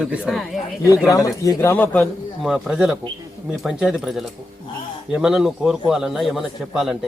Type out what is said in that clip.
ఈ గ్రామ ప్రజలకు, మీ పంచాయతీ ప్రజలకు ఏమన్నా నువ్వు కోరుకోవాలన్నా, ఏమన్నా చెప్పాలంటే?